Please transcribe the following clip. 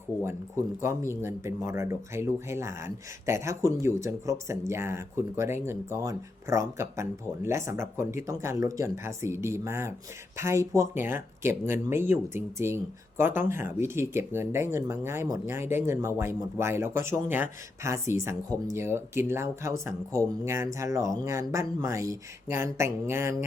ควร คุณก็มีเงินเป็นมรดกให้ลูกให้หลาน แต่ถ้าคุณอยู่จนครบสัญญา คุณก็ได้เงินก้อน พร้อมกับปันผล และสำหรับคนที่ต้องการลดหย่อนภาษีดีมาก ไพ่พวกเนี้ยเก็บเงินไม่อยู่จริง ๆ ก็ต้องหาวิธีเก็บเงินได้เงินมาง่ายหมดง่ายได้เงินมาไวหมดไว แล้วก็ช่วงเนี้ยภาษีสังคมเยอะ กินเหล้าเข้าสังคม งานฉลองงานบ้านใหม่ งานแต่งงาน